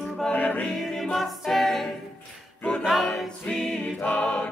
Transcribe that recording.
But I really must say good night, sweetheart.